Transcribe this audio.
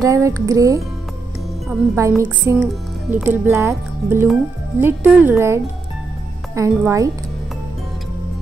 Arrive at grey by mixing little black, blue, little red and white.